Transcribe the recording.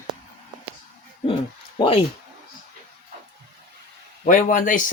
Why? Why Wanda is